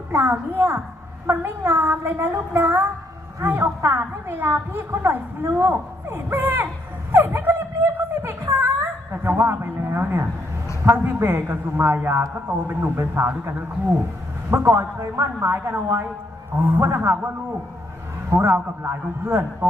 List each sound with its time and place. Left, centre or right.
0.1 s a woman's voice: right
14.5 s a woman's voice: right
18.8 s a woman's voice: right